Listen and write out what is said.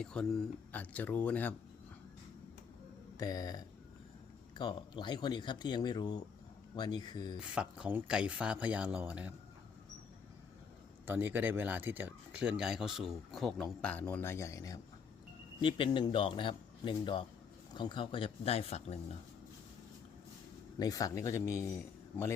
คนอาจจะรู้นะครับ แต่ ก็หลายคนอีกครับที่ยังไม่รู้ ว่านี่คือฝักของไก่ฟ้าพญาลอนะครับ ตอนนี้ก็ได้เวลาที่จะเคลื่อนย้ายเข้าสู่โคกหนองป่าโนนนาใหญ่นะครับ นี่เป็นหนึ่งดอกนะครับหนึ่งดอกของเขาก็จะได้ฝักหนึ่งเนาะ ในฝักนี้ก็จะมีเมล็ด